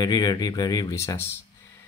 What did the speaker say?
Very, very, very recessed.